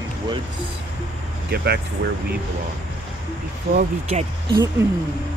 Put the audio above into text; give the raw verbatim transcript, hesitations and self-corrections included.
Woods, get back to where we belong. Before we get eaten.